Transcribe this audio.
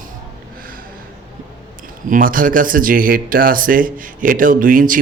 মাথার কাছে যে হেডটা আছে এটাও 2 ইঞ্চি।